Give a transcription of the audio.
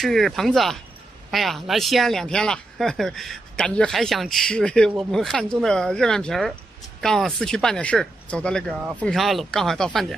是鹏子，哎呀，来西安2天了，感觉还想吃我们汉中的热面皮儿。刚好市区办点事儿，走到那个凤城二路，刚好到饭点。